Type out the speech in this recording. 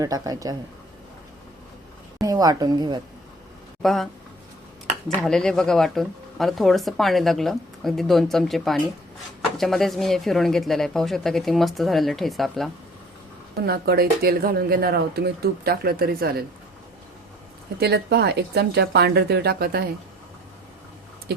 टाकायचे आहे. हे वाटून घेऊयात. पहा, झालेले बघा वाटून. मला थोडंसं पाणी लागलं, अगदी 2 चमचे पाणी. त्याच्यामध्येच मी हे फिरवून घेतलेलं आहे. पाहू शकता किती मस्त झालेलं ठेचा आपला. पुन्हा कढईत तेल घालून घेणार आहोत. तुम्ही तूप टाकलं तरी चालेल. हे तेलात पहा, 1 चमचा पांढरे तीळ टाकत आहे.